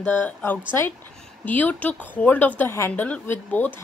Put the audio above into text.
The outside. You took hold of the handle with both.